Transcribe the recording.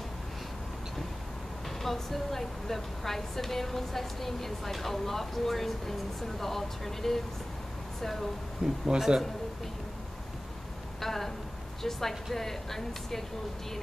Also, like the price of animal testing is like a lot more than some of the alternatives. So that's Why is that? another thing. Just like the unscheduled DNA.